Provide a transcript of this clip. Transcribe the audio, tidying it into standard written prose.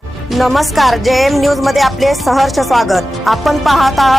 नमस्कार, JM news मध्ये आपले सहर्ष स्वागत. आपण पाहत आहात.